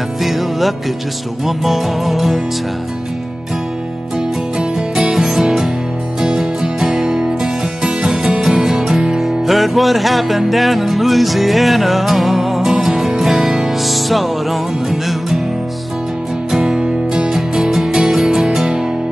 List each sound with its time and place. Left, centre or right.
0.2 s music: centre
4.6 s music: centre
16.5 s music: centre